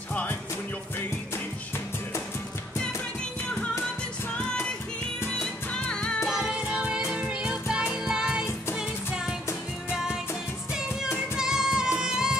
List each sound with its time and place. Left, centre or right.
0.1 s music: centre
4.4 s music: centre
6.2 s music: centre
11.3 s music: centre